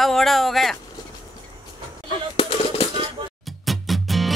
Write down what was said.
वड़ा हो गया।